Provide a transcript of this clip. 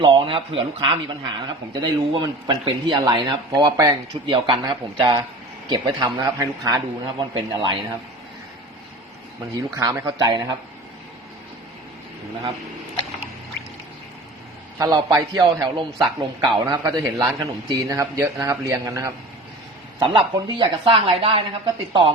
ลองนะครับเผื่อลูกค้ามีปัญหานะครับ ผมจะได้รู้ว่ามันเป็นที่อะไรนะครับ เพราะว่าแป้งชุดเดียวกันนะครับ ผมจะเก็บไว้ทำนะครับ ให้ลูกค้าดูนะครับว่ามันเป็นอะไรนะครับ บางทีลูกค้าไม่เข้าใจนะครับ ดูนะครับ ถ้าเราไปเที่ยวแถวลมสักลมเก่านะครับ ก็จะเห็นร้านขนมจีนนะครับ เยอะนะครับเรียงกันนะครับ สำหรับคนที่อยากจะสร้างรายได้นะครับ ก็ติดต่อ